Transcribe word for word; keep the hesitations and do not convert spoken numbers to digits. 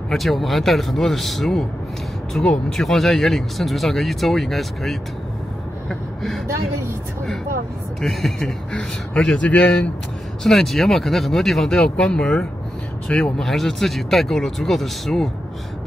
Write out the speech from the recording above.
而且我们还带了很多的食物，足够我们去荒山野岭生存上个一周，应该是可以的。带个一周，不好意思。对，而且这边圣诞节嘛，可能很多地方都要关门，所以我们还是自己带够了足够的食物。